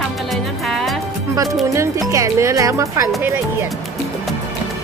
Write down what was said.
ทำกันเลยนะคะปลาทูนึ่งที่แกะเนื้อแล้วมาปั่นให้ละเอียด